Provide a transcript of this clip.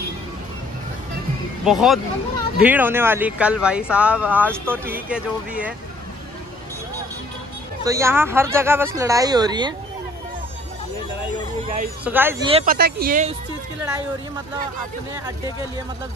बहुत भीड़ होने वाली कल भाई साहब, आज तो ठीक है जो भी है। तो यहाँ हर जगह बस लड़ाई हो रही है। ये लड़ाई हो रही है guys. So guys ये पता है कि ये उस चीज़ की लड़ाई हो रही है, मतलब अपने अड्डे के लिए, मतलब।